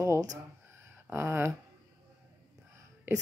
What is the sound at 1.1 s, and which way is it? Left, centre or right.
Speech, right.